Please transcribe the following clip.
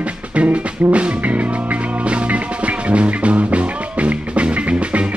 (no speech)